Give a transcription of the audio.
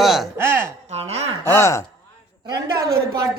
ஆனா ரெண்டாவது ஒரு பாட்டு.